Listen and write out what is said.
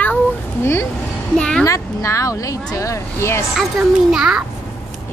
Hmm? Now? Not now, later. Yes. After me nap?